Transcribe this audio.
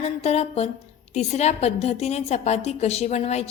नंतर आपण तिसऱ्या पद्धतीने चपाती कशी बनवायची.